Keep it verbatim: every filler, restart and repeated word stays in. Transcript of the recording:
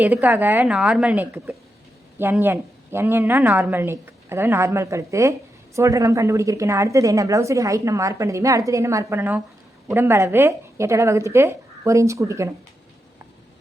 எதுக்காக? Normal நெக்குக்கு. NN, என்என்னா normal neck, அதாவது normal கழுத்து. ஷோல்டர் அகலம் கண்டுபிடிக்கிறதுக்கு அடுத்தது என்ன? ப்ளவுஸுடைய ஹைட் நம்ம மார்க் பண்ணதையுமே அடுத்தது என்ன மார்க் பண்ணணும்? உடம்பளவு எட்டால் வகுத்துட்டு ஒரு இன்ச் கூட்டிக்கணும்.